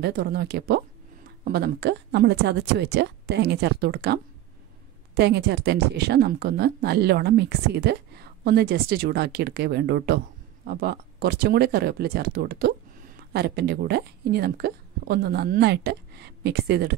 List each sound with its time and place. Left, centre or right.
0.0 s speech: right